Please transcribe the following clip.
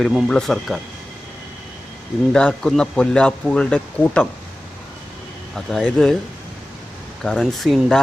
മുമ്പുള്ള സർക്കാർ ഉണ്ടാക്കുന്ന പൊല്ലാപ്പുകളുടെ കൂട്ടം, അതായത് കറൻസി.